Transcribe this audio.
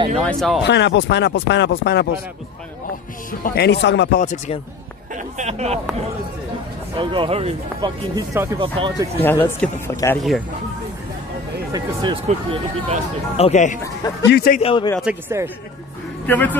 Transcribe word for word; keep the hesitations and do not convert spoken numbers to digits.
Nice art. Pineapples, pineapples, pineapples, pineapples. Pineapples, pineapples. And he's talking about politics again. Oh, go, hurry. Fucking, he's talking about politics. Yeah, let's get the fuck out of here. Take the stairs quickly, it'll be faster. Okay. You take the elevator, I'll take the stairs. Give it to